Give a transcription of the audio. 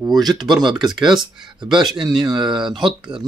وجدت برمه بكسكاس باش اني نحط.